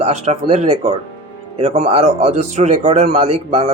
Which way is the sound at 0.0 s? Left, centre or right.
Right.